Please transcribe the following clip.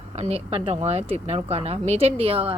อันนี้1,210นะลูกค้านะ มีเส้นเดียว